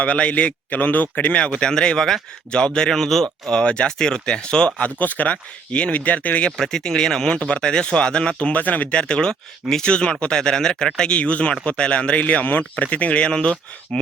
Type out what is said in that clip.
ಅವೆಲ್ಲ ಇಲ್ಲಿ ಕೆಲವೊಂದು ಕಡಿಮೆ ಆಗುತ್ತೆ. ಅಂದರೆ ಇವಾಗ ಜವಾಬ್ದಾರಿ ಅನ್ನೋದು ಜಾಸ್ತಿ ಇರುತ್ತೆ. ಸೊ ಅದಕ್ಕೋಸ್ಕರ ಏನು ವಿದ್ಯಾರ್ಥಿಗಳಿಗೆ ಪ್ರತಿ ತಿಂಗಳು ಏನು ಅಮೌಂಟ್ ಬರ್ತಾ ಇದೆ, ಸೊ ಅದನ್ನು ತುಂಬ ಜನ ವಿದ್ಯಾರ್ಥಿಗಳು ಮಿಸ್ಯೂಸ್ ಮಾಡ್ಕೋತಾ ಇದ್ದಾರೆ. ಅಂದರೆ ಕರೆಕ್ಟಾಗಿ ಯೂಸ್ ಮಾಡ್ಕೋತಾ ಇಲ್ಲ. ಅಂದರೆ ಇಲ್ಲಿ ಅಮೌಂಟ್ ಪ್ರತಿ ತಿಂಗಳು ಏನೊಂದು